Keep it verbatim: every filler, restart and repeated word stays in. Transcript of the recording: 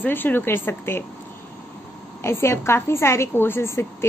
शुरू कर सकते हैं। ऐसे आप काफ़ी सारे कोर्सेज सीखते।